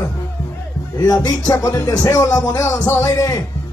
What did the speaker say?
La dicha con el deseo, la moneda lanzada al aire.